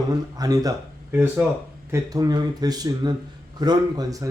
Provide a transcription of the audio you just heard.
아니다. 그래서 대통령이 될 수 있는 그런 권한이.